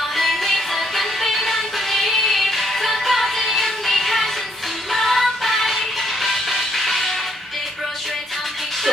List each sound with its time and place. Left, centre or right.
0.2 s music: centre